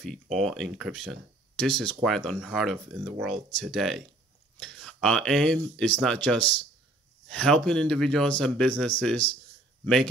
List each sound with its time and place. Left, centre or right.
0.0 s speech: centre